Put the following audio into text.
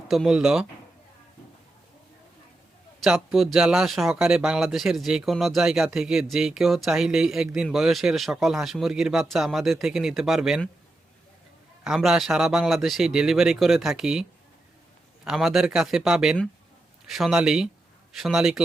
মূল্য। চাঁদপুর জেলা সহকারে বাংলাদেশের যে কোনো জায়গা থেকে যে কেউ চাইলেই একদিন বয়সের সকল হাঁস মুরগির বাচ্চা আমাদের থেকে নিতে পারবেন। আমরা সারা বাংলাদেশেই ডেলিভারি করে থাকি। আমাদের কাছে পাবেন সোনালি, সোনালি।